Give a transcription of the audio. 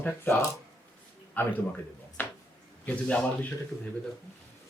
কন্ট্রাক্টটা আমি তোমাকে দেবো, কিন্তু তুমি আমার বিষয়টা একটু ভেবে দেখো।